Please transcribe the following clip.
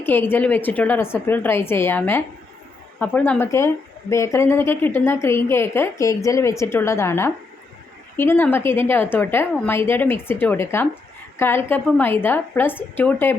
Cake gel വെച്ചിട്ടുള്ള റെസിപ്പികൾ try ചെയ്യാമേ. അപ്പോൾ നമുക്ക് ബേക്കറിയിൽ നിന്നൊക്കെ കിട്ടുന്ന cream cake cake gel വെച്ചിട്ടുള്ളതാണ്. ഇനി നമുക്ക് ഇതിന്റെ അകത്തോട്ട് മൈദയുടെ മിക്സിട്ട് കൊടുക്കാം. 1/4 കപ്പ് മൈദ പ്ലസ് 2 ടേബിൾ.